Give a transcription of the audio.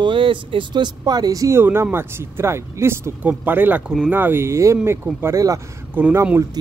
Esto es parecido a una Maxi Trail, listo, compárela con una BM, compárela con una Multi.